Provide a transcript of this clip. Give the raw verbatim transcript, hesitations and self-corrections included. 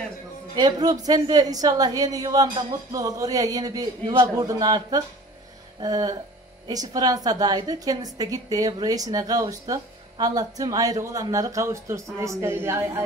Ebru sen de inşallah yeni yuvanda mutlu ol. Oraya yeni bir yuva kurdun artık. Ee, eşi Fransa'daydı. Kendisi de gitti, Ebru eşine kavuştu. Allah tüm ayrı olanları kavuştursun eşleriyle.